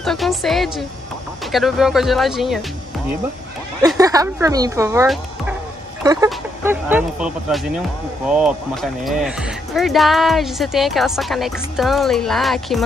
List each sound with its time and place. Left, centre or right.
0.0 s speech: centre
4.0 s speech: centre